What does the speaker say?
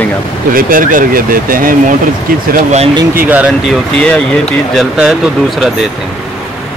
आप? रिपेयर करके देते हैं। मोटर की सिर्फ वाइंडिंग की गारंटी होती है, ये पीस जलता है तो दूसरा देते हैं।